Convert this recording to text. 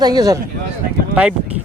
Thank you, sir. Pipe.